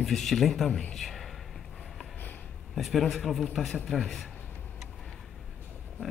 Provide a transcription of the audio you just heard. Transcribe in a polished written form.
Me vesti lentamente, na esperança que ela voltasse atrás.